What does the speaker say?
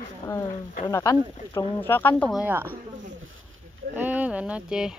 Ừ, chỗ là cắn trùng cho cắn tùng rồi ạ. Ê, là nó chê.